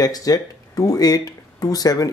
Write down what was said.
TexJet 2827